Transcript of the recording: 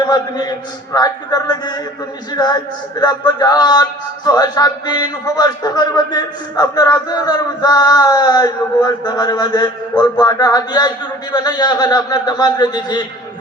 মা, তুমি রাইত কিতার লাগি এত নিশি রাইত? বলে, আব্বা জান, 6-7 দিন উপবাস থাকার বাদে আপনার হাসান আর হুসাইন উপবাস থাকার বাদে অল্প আটা হাদিয়া একটু রুটি বানাইয়া এখান আপনার দামান্দরে দিছি।